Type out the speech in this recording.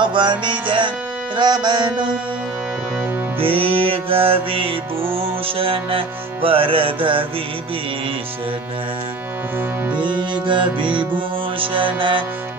Vanija Ramana Dega Vibhushana Varada Vibhishana Dega Vibhushana.